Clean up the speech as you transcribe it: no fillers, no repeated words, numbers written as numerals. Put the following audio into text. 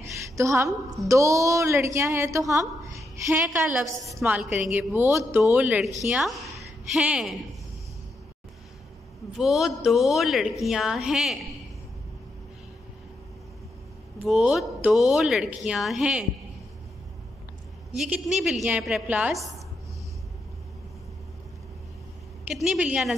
तो हम दो लड़कियां हैं तो हम हैं का लफ्ज़ इस्तेमाल करेंगे। वो दो लड़कियां हैं। वो दो लड़कियां हैं। वो दो लड़कियां हैं। ये कितनी बिल्लियां हैं प्रेप क्लास? कितनी बिल्लियां?